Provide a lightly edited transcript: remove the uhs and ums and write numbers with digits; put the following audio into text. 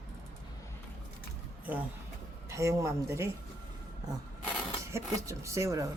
다육맘들이 햇빛 좀 쐬우라.